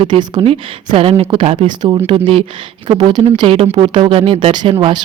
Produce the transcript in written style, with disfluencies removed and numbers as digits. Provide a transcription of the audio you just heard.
తీసుకుని శరణ్యకు తాపిస్తూ ఉంటుంది. ఇక భోజనం చేయడం పూర్తవగానే దర్శన్ వాష్.